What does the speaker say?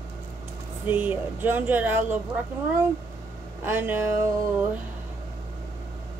The Joan Jett, I Love Rock and Roll. I know.